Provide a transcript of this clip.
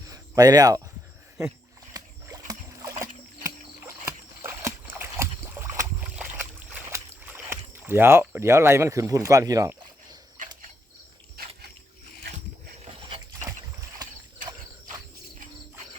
ไปแล้ว เดี๋ยวไล่มันขึ้นพุ่นก่อนพี่น้อง